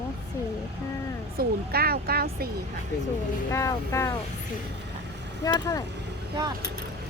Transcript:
45 0994ค่ะ 0994ค่ะ ยอดเท่าไหร่ ยอด